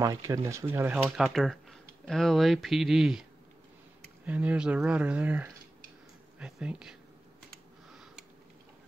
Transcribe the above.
My goodness, we got a helicopter. LAPD. And there's the rudder there, I think.